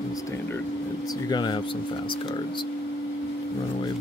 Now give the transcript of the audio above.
In Standard, you gotta have some fast cards. Runaway.